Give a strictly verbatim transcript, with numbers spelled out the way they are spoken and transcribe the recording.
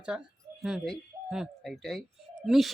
হুম এই হুম। এইটাই। মিশিয়ে।